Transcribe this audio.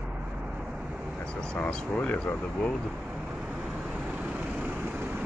Essas são as folhas, ó, do boldo.